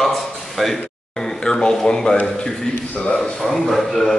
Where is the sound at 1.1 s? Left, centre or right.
Centre.